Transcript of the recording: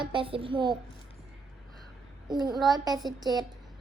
186 187.